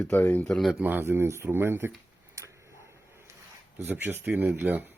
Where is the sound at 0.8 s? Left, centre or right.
Right.